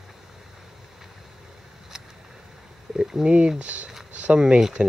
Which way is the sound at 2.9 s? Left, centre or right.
Centre.